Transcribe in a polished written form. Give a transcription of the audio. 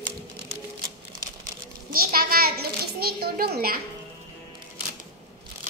Ni kakak lukis ni tudung lah.